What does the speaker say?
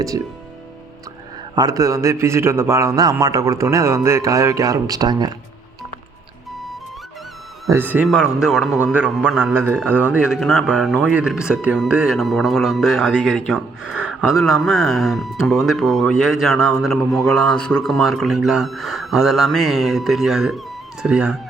அடுத்தது வந்து பீசிட்டு வந்த பாலை வந்து அம்மாட்ட கொடுத்தோன்னே அதை வந்து காய வைக்க ஆரம்பிச்சிட்டாங்க. அது சீம்பால் வந்து உடம்புக்கு வந்து ரொம்ப நல்லது. அது வந்து எதுக்குன்னா இப்போ நோய் எதிர்ப்பு சக்தியை வந்து நம்ம உடம்புல வந்து அதிகரிக்கும். அதுவும் இல்லாமல் நம்ம வந்து இப்போது ஏஜ் ஆனால் வந்து நம்ம முகம்லாம் சுருக்கமாக இருக்கும் இல்லைங்களா, அதெல்லாமே தெரியாது. சரியா?